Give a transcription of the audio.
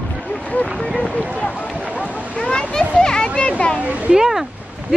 You could literally get on the I want to see other dinosaurs. Yeah.